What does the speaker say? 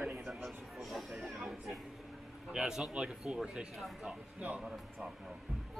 Training, and then there's a full rotation in the tip. Yeah, it's not like a full rotation at the top. No, not at the top, no.